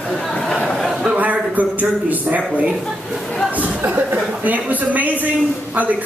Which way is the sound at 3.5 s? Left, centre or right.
Right.